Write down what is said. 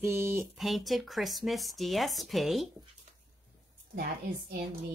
The Painted Christmas DSP. That is in the